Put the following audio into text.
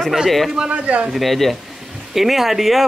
Sini aja ya. Di mana aja? Di sini aja. Ini hadiah.